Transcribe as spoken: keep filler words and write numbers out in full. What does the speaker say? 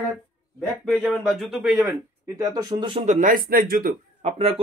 Bag পেয়ে যাবেন বা জুতো পেয়ে যাবেন, কিন্তু এত সুন্দর সুন্দর নাইস নাইস জুতো আপনারা।